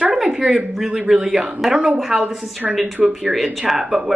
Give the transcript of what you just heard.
Started my period really, really young. I don't know how this has turned into a period chat, but